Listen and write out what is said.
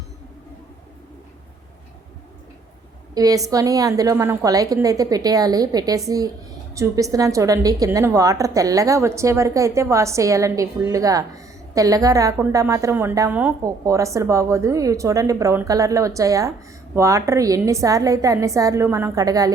వేసుకొని అందులో మనం కొళాయి కింద అయితే పెట్టేయాలి. పెట్టేసి చూపిస్తున్నాను చూడండి, కిందన వాటర్ తెల్లగా వచ్చే వరకు అయితే వాష్ చేయాలండి. ఫుల్గా తెల్లగా రాకుండా మాత్రం వండాము కూర అస్సలు బాగోదు. ఇవి చూడండి బ్రౌన్ కలర్లో వచ్చాయా. వాటర్ ఎన్నిసార్లు అయితే అన్నిసార్లు మనం కడగాలి.